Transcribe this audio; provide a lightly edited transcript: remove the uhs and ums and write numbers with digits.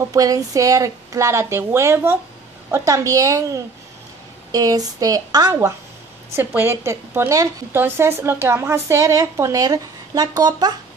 O pueden ser claras de huevo o también agua se puede poner. Entonces lo que vamos a hacer es poner la copa.